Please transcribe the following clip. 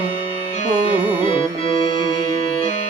Holi.